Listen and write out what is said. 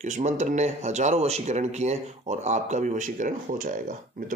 कि उस मंत्र ने हजारों वशीकरण किए हैं और आपका भी वशीकरण हो जाएगा। मित्रों।